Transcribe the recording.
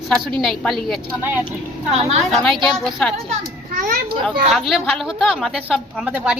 শাশুড়ি নাই, পালিয়ে গেছে, থানায় যেয়ে বসে আছে। আর থাকলে ভালো হতো। আমাদের সব আমাদের বাড়ি।